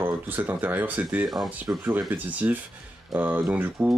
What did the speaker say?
Tout cet intérieur, c'était un petit peu plus répétitif. Donc du coup,